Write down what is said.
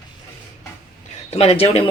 तुम्हाला जेवढे.